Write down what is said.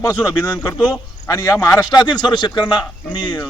पासून अभिनंदन करतो आणि या महाराष्ट्रातील सर्व शेतकऱ्यांना मी.